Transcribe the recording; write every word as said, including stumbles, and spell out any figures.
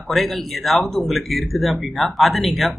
குறைகள் ஏதாவது உங்களுக்கு இருக்குது அப்படின்னா அதை நீங்க